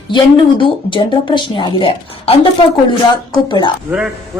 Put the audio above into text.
ಎನ್ನುವುದು ಜನರ ಪ್ರಶ್ನೆಯಾಗಿದೆ. ಅಂದಪ್ಪ ಕೋಳೂರ, ಕೊಪ್ಪಳ. ವಿರಾಟ್.